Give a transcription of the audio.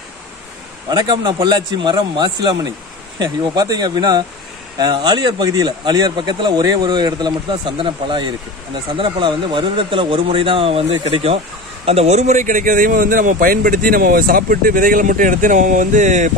வணக்கம், நான் பொள்ளாச்சி மரம் மாசிலாமணி. இப்போ பார்த்தீங்க அப்படின்னா ஆலியார் பகுதியில், ஆலியார் பக்கத்தில் ஒரே ஒரு இடத்துல மட்டும்தான் சந்தன பலா இருக்கு. அந்த சந்தன பலா வந்து வருடத்தில் ஒரு முறை தான் வந்து கிடைக்கும். அந்த ஒரு முறை கிடைக்கிறதையும் வந்து நம்ம பயன்படுத்தி நம்ம சாப்பிட்டு விதைகளை மட்டும் எடுத்து நம்ம வந்து